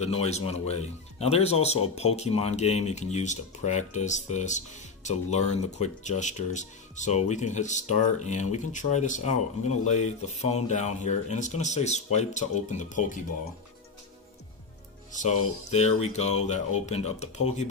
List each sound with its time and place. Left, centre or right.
0.0 s speech: centre
15.7 s speech: centre